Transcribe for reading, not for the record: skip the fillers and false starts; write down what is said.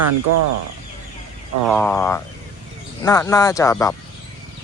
านก็ น่าจะแบบ